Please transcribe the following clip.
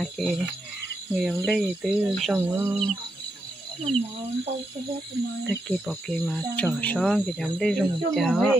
Cái người ông đây từ rong ta kia bỏ kia mà trò só cái nhóm đây rong cháo.